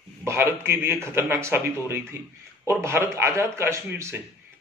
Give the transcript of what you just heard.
भारत के लिए खतरनाक साबित हो रही थी और भारत आजाद कश्मीर से।